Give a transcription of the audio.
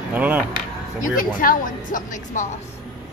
I don't know. It's a weird one. You can tell when something's moss.